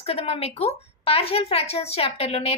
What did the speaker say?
కదమ్మా మీకు partial fractions చాప్టర్లో.